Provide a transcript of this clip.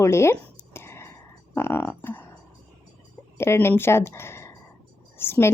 2 ನಿಮಿಷ ಸ್ಮೆಲ್.